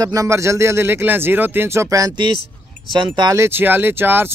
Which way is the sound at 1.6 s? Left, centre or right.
Right.